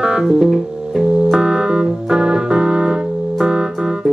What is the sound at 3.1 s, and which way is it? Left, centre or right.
Music, centre.